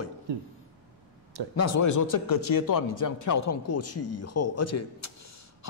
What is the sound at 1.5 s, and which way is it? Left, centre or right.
A man's voice, left.